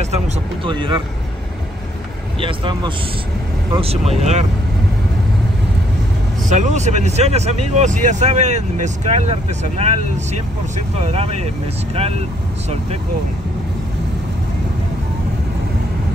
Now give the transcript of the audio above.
Estamos a punto de llegar. Ya estamos próximo a llegar. Saludos y bendiciones, amigos. Y ya saben, mezcal artesanal, 100% de agave, mezcal solteco.